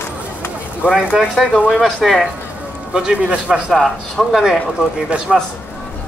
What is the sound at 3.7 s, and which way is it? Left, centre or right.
Speech, centre.